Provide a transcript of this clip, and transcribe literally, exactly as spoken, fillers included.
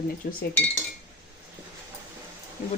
చూసేకి. ఇప్పుడు.